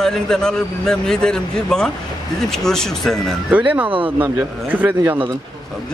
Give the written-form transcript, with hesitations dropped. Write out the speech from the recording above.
Elinden alır bilmem ne derim diyor bana. Dedim ki görüşürüz seninle. Öyle mi anladın amca? Küfür edince anladın.